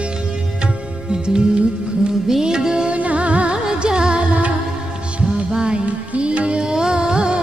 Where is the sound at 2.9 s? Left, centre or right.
Right.